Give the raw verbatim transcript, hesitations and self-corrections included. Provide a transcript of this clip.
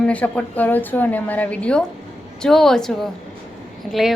અમને સપોર્ટ કરો છો અને અમારા વિડીયો જોવો છો. એટલે.